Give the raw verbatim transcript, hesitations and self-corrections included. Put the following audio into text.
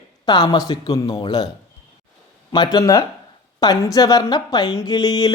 താമസിക്കുന്നോള്. മറ്റൊന്ന്, പഞ്ചവർണ്ണ പൈങ്കിളിയിലെ.